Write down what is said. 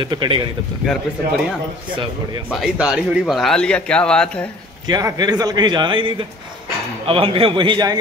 तो कटेगा नहीं तब तक। घर पे सब बढ़िया? सब बढ़िया। भाई दाढ़ी उड़ी बढ़ा लिया, क्या बात है। क्या करें साल, कहीं जाना ही नहीं था। अब हम कहीं वहीं जाएंगे।